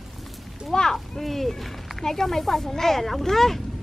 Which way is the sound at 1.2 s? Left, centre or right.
Centre.